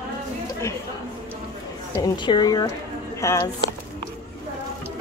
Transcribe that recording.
The interior has